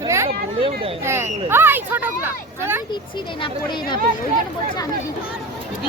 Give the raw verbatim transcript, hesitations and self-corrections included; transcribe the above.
হ্যাঁ, ওই ছোটগুলা। আমি দিচ্ছি রে, না পড়ে যাবে, ওই জন্য বলছি আমি দিচ্ছি।